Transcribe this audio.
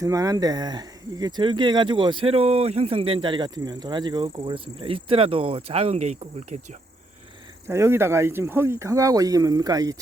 만한데 이게 절개해 가지고 새로 형성된 자리 같으면 도라지가 없고 그렇습니다. 있더라도 작은 게 있고 그렇겠죠. 자, 여기다가 지금 흙하고 이게 뭡니까? 이